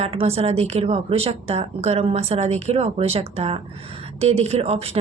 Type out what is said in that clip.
चाट मसाला देखील वापरू शकता, गरम मसाला देखील वापरू शकता, ते देखील ऑप्शनल.